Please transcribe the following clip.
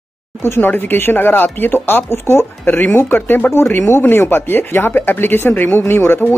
कुछ नोटिफिकेशन अगर आती है तो आप उसको रिमूव करते हैं, बट वो रिमूव नहीं हो पाती है। यहाँ पे एप्लीकेशन रिमूव नहीं हो रहा था, वो।